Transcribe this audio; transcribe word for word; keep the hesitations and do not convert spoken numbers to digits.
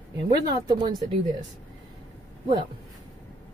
And we're not the ones that do this. Well,